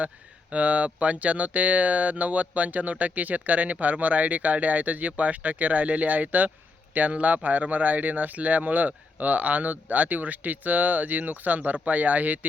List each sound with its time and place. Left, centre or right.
0.5 s speech: right